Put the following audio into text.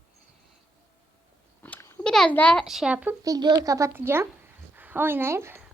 Biraz daha şey yapıp videoyu kapatacağım. Oynayıp.